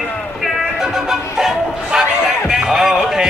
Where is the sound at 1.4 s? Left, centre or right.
Centre.